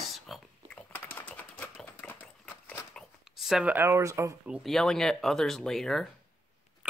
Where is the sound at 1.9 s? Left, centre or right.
Left.